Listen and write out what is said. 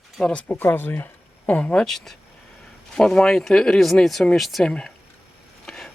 Зараз показую. О, бачите? От маєте різницю між цими.